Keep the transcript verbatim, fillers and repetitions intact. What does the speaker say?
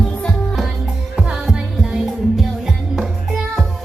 สถานผ้าไหมลายลูกแก้วนั้นเรา